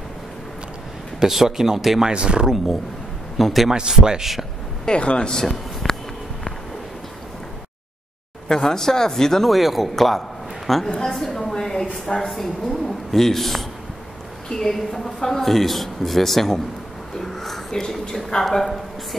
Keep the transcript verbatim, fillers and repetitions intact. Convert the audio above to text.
Pessoa que não tem mais rumo, não tem mais flecha. Errância. Errância é a vida no erro, claro. Né? Errância não é estar sem rumo? Isso. Que ele estava falando. Isso, viver sem rumo. Que a gente acaba